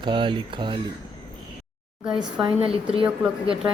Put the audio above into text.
ಖಾಲಿ ಖಾಲಿ. Guys, finally 3 ಓ ಕ್ಲಾಕಿಗೆ.